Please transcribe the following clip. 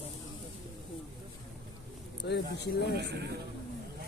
ওই বিশাল।